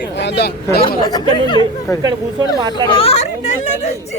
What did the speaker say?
ఇక్కడ నుండి ఇక్కడ కూర్చొని మాట్లాడాలి. 6 నెలల నుంచి.